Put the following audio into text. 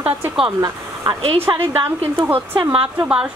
হচ্ছে কম না। আর এই শাড়ির দাম কিন্তু হচ্ছে মাত্র 1200।